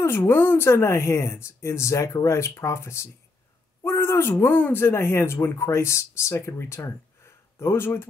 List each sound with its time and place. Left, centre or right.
0.0 s speech: left